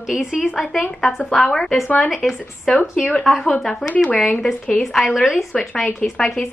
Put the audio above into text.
Daisies, I think that's a flower. This one is so cute. I will definitely be wearing this case. I literally switch my case by case